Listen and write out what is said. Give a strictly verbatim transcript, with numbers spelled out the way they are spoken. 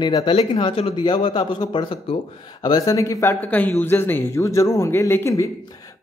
नहीं रहता, लेकिन हाँ चलो दिया हुआ था, आप उसको पढ़ सकते हो। अब ऐसा नहीं कि फैट का कहीं यूजेस नहीं है, यूज जरूर होंगे, लेकिन भी।